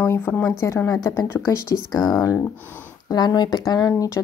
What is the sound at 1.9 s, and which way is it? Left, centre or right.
Speech, left.